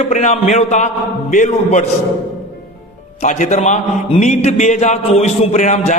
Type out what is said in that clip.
પરિણામ મેળવતા બેલુર બડ્સ. તાજેતરમાં નીટ 2024નું પરિણામ જાહેર.